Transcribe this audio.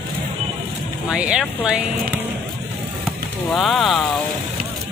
My airplane. Wow.